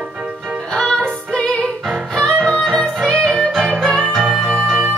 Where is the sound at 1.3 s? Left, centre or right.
Left.